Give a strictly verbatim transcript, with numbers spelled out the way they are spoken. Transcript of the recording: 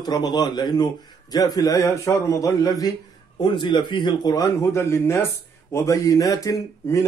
رمضان، لأنه جاء في الآية شهر رمضان الذي أنزل فيه القرآن هدى للناس وبينات من.